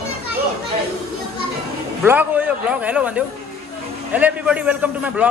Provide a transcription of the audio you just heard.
Vlog हो यो, vlog. Hello भनिदेऊ। Hello everybody, welcome to my vlog.